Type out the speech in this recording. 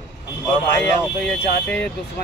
और मान लो हम तो ये चाहते हैं दुश्मन।